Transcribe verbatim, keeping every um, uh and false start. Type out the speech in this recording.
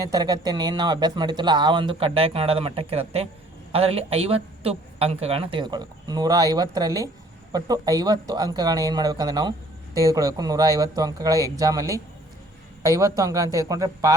ತರಗತಿಯನ್ನು ಏನು ನಾವು ಅಭ್ಯಾಸ ಮಾಡಿರ್ತೀವಲ್ಲ, ಆ ಒಂದು ಕಡ್ಡಾಯ ಕನ್ನಡದ ಮಟ್ಟಕ್ಕಿರುತ್ತೆ. ಅದರಲ್ಲಿ ಐವತ್ತು ಅಂಕಗಳನ್ನ ತೆಗೆದುಕೊಳ್ಬೇಕು. ನೂರ ಐವತ್ತರಲ್ಲಿ ಒಟ್ಟು ಐವತ್ತು ಅಂಕಗಳನ್ನ ಏನು ಮಾಡಬೇಕಂದ್ರೆ ನಾವು ತೆಗೆದುಕೊಳ್ಬೇಕು. ನೂರ ಐವತ್ತು ಅಂಕಗಳ ಎಕ್ಸಾಮಲ್ಲಿ ಐವತ್ತು ಅಂಕಗಳನ್ನ ತೆಗೆದುಕೊಂಡ್ರೆ ಪಾಸ್.